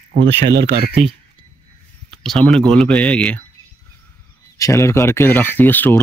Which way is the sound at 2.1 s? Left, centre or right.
Centre.